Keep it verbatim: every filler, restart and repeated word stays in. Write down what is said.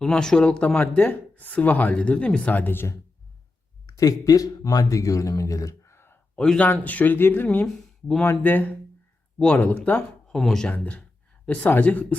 O zaman şu aralıkta madde sıvı haldedir değil mi sadece? Tek bir madde görünümündedir. O yüzden şöyle diyebilir miyim? Bu madde bu aralıkta homojendir. Ve sadece